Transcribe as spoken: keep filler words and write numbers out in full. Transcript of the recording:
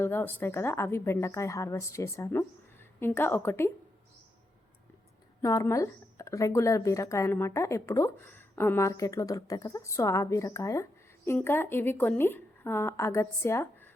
వస్తాయి కదా, అవి బెండకాయ హార్వెస్ట్ చేశాను. ఇంకా ఒకటి నార్మల్ రెగ్యులర్ బీరకాయ అనమాట, ఎప్పుడు మార్కెట్లో దొరుకుతాయి కదా, సో ఆ బీరకాయ. ఇంకా ఇవి కొన్ని అగత్స్య.